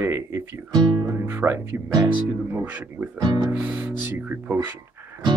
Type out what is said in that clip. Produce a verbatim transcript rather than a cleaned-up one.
If you run in fright, if you master the motion with a secret potion.